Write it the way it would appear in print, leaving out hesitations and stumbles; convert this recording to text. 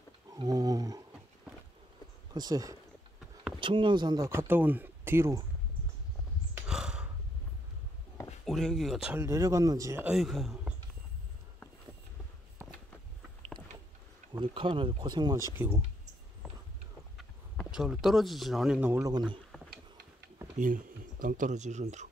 글쎄 청량산 다 갔다 온 뒤로 우리 애기가 잘 내려갔는지. 아이고, 우리 카나 고생만 시키고 저를 떨어지진 않았나 모르겠네. 일 낭떨어지 이런 데로.